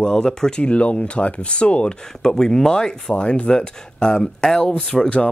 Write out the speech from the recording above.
World a pretty long type of sword, but we might find that elves, for example,